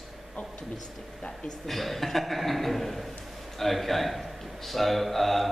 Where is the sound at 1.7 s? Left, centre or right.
Centre.